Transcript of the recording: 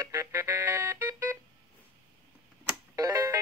(no speech)